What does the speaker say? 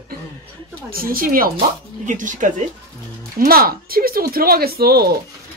진심이야, 엄마? 이게 2시까지? 엄마, TV 속으로 들어가겠어.